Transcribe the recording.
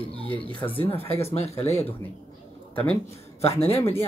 يخزنها في حاجة اسمها خلايا دهنية. تمام؟ فإحنا نعمل إيه؟